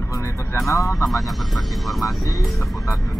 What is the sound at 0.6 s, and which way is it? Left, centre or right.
Speech, left.